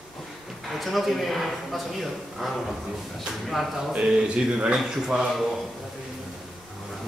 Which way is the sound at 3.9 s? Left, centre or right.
Centre.